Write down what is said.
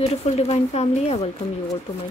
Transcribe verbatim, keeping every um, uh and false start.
Beautiful divine family, I welcome you all to my